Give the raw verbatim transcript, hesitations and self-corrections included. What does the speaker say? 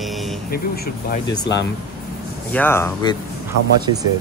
Maybe we should buy this lamp. Yeah, with how much is it?